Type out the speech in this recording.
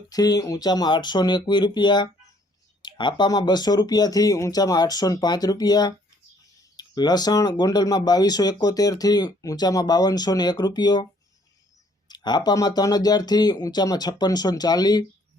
થી ઊંચામાં 821 રૂપિયા. હાપામાં 200 રૂપિયાથી ઊંચામાં 805 રૂપિયા. લસણ ગોંડલમાં 2271થી ઊંચામાં 5201 રૂપિયો. હાપામાં 3000થી ઊંચામાં 5640.